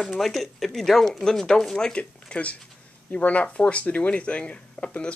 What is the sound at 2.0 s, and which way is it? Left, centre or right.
Speech, left.